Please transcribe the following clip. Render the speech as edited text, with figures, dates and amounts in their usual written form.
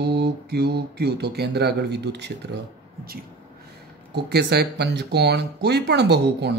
Q Q, તો કેન્દ્ર આગળ વિદ્યુત ક્ષેત્ર 0. કોકે સાહેબ પંચકોણ, કોઈ પણ બહુકોણ.